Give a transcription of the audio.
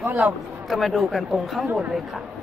ก็เราจะมาดูกันตรงข้างบนเลยค่ะ